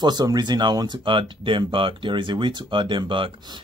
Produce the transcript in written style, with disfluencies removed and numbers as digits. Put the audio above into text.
For some reason I want to add them back, there is a way to add them back.